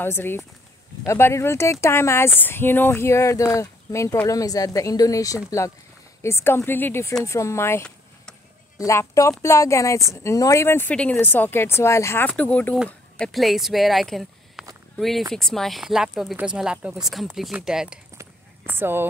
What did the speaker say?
House Reef. But it will take time, as you know, here the main problem is that the Indonesian plug is completely different from my laptop plug, and it's not even fitting in the socket. So I'll have to go to a place where I can really fix my laptop, because my laptop is completely dead. So.